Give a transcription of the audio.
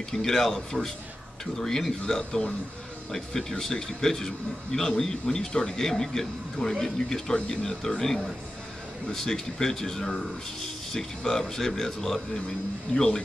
Can get out of the first 2 or 3 innings without throwing like 50 or 60 pitches. You know, when you start the game, you start getting in the third inning with 60 pitches or 65 or 70. That's a lot. I mean, you only